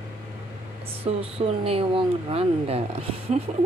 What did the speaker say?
Susune wong randa.